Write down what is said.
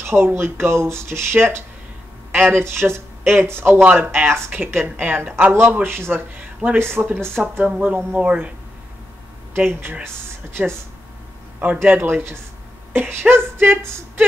Totally goes to shit, and it's a lot of ass kicking, and I love when she's like, let me slip into something a little more dangerous, just, or deadly, just, it's.